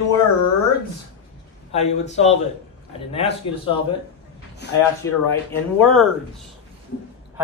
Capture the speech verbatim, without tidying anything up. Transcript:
Words how you would solve it. I didn't ask you to solve it. I asked you to write in words.